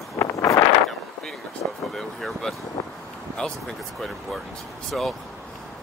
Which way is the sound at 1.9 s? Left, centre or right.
Centre.